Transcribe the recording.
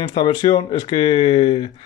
Esta versión es que